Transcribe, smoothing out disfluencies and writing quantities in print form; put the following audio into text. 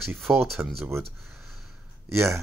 4 tons of wood. Yeah.